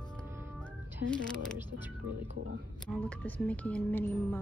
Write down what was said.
$10, that's really cool. Oh, look at this Mickey and Minnie mug.